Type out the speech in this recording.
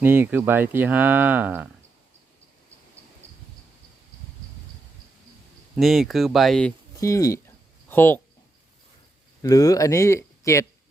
นี่คือใบที่ห้า นี่คือใบที่หก หรืออันนี้เจ็ด